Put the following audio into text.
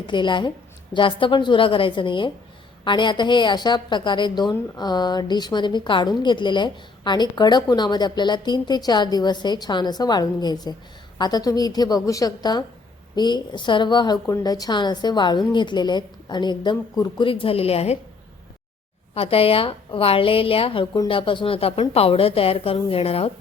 घेतलेला आहे. जास्त पण चुरा करायचा नाही आहे. आणि आता हे अशा प्रकारे दोन डिशमध्ये मी काढून घेतलेलं आहे आणि कडक उन्हामध्ये आपल्याला 3 ते 4 दिवस हे छान असं वाळून घ्यायचं आहे. आता तुम्ही इथे बघू शकता, मी सर्व हळकुंड छान असे वाळून घेतलेले आहेत आणि एकदम कुरकुरीत झालेले आहेत. आता या वाळलेल्या हळकुंडापासून आता आपण पावडर तयार करून घेणार आहोत.